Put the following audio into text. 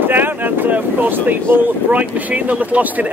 Down, and of course the Allbright machine, the little Austin